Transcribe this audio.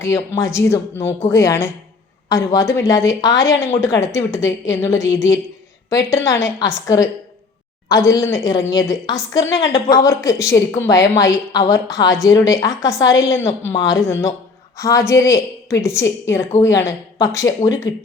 മജീദും നോക്കുകയാണ്. അനുവാദമില്ലാതെ ആരെയാണ് ഇങ്ങോട്ട് കടത്തിവിട്ടത് എന്നുള്ള രീതിയിൽ. പെട്ടെന്നാണ് അസ്കർ അതിൽ നിന്ന് ഇറങ്ങിയത്. അസ്കറിനെ കണ്ടപ്പോൾ അവർക്ക് ശരിക്കും ഭയമായി. അവർ ഹാജരുടെ ആ കസാരയിൽ നിന്നും മാറി നിന്നു. ഹാജരെ പിടിച്ച് ഇറക്കുകയാണ്. പക്ഷെ ഒരു